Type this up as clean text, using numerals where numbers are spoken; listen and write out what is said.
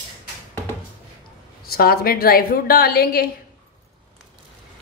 साथ में dry fruit डाल लेंगे।